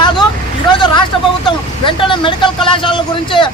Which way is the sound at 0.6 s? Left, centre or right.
Centre.